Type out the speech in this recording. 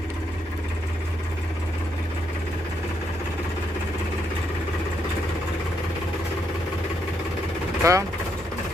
Tam.